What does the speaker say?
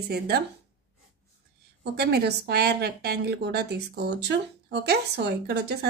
తీసేద్దాం. ఓకే, మీరు square rectangle కూడా తీసుకోవచ్చు. ఓకే, సో ఇక్కడ వచ్చేసరికి.